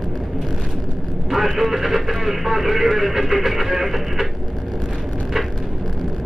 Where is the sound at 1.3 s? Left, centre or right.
Centre.